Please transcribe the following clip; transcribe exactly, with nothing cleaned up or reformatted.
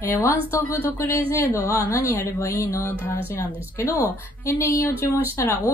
えー、ワンストップ特例制度は何やればいいのって話なんですけど、返礼品を注文したら